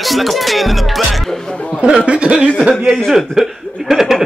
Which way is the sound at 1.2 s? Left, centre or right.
Centre.